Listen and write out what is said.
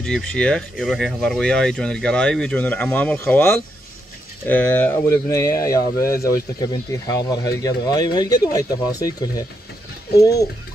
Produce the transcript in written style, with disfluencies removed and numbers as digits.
يجيب شيخ يروح يحضر وياه، يجون القرايب، يجون العمام، الخوال. أبو البنية يابا زوجتك بنتي حاضر هالقد غايب هالقد، وهاي التفاصيل كلها.